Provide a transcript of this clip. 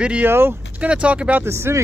Video. It's going to talk about the